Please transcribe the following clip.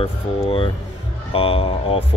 For all four.